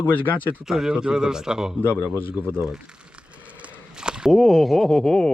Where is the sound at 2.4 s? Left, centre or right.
Right.